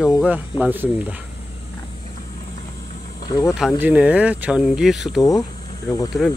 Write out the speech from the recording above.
경우가 많습니다. 그리고 단지 내에 전기, 수도 이런 것들은